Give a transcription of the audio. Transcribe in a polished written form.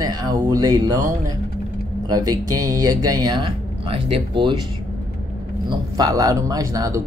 O leilão, né? Para ver quem ia ganhar, mas depois não falaram mais nada.